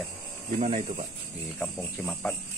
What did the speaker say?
Di mana itu, Pak? Di Kampung Cimapag.